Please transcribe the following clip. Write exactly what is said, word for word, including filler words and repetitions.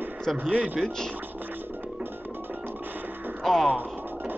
'Cause I'm here, bitch. Oh.